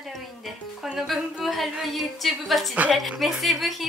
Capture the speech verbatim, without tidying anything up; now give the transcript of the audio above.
ロウィンでこのブンブンハロー YouTube 鉢でメセ部品。